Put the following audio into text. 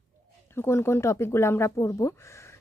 কোন কোন টপিকগুলো আমরা পড়ব।